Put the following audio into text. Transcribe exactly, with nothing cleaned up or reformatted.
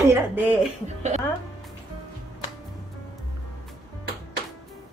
아니라 네.